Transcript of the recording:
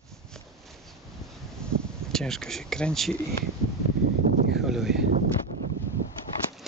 Ciężko się kręci i holuje.